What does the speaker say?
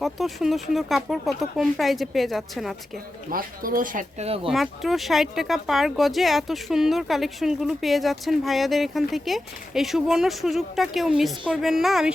কত সুন্দর সুন্দর কাপড় কত কম প্রাইজে পেয়ে যাচ্ছেন আজকে। মাত্র 60 টাকা গজ। মাত্র 60 টাকা পার গজে এত সুন্দর কালেকশনগুলো পেয়ে যাচ্ছেন ভাইয়াদের এখান থেকে। এই সুবর্ণ সুযোগটা কেউ মিস করবেন না। আমি।